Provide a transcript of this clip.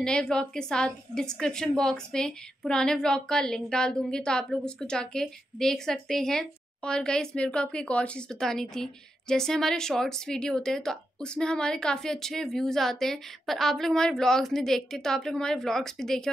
नए व्लॉग के साथ। डिस्क्रिप्शन बॉक्स में पुराने व्लॉग का लिंक डाल दूँगी, तो आप लोग उसको जाके देख सकते हैं। और गाइस मेरे को आपको एक और चीज़ बतानी थी, जैसे हमारे शॉर्ट्स वीडियो होते हैं तो उसमें हमारे काफ़ी अच्छे व्यूज़ आते हैं, पर आप लोग हमारे व्लॉग्स नहीं देखते, तो आप लोग हमारे व्लॉग्स भी देखें।